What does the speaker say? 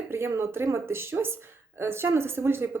Приємно отримати щось. Звичайно, це символічний.